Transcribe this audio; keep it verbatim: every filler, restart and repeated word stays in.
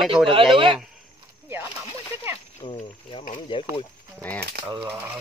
Mới khui được vậy nha. Vỏ mỏng quá chút nha. Ừ, vỏ mỏng dễ khui. Nè. Ừ.